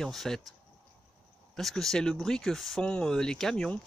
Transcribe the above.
en fait. Parce que c'est le bruit que font les camions.